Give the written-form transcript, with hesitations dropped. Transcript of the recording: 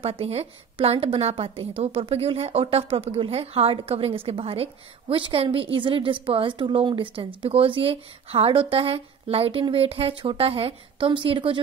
पाते हैं, प्लांट बना पाते हैं। तो वो प्रोपेग्यूल है और टफ प्रोपेग्यूल है, हार्ड कवरिंग इसके बाहर एक, which can be easily disperse to long distance, because ये हार्ड होता है, light in wait है, छोटा है, तो हम सीड को जो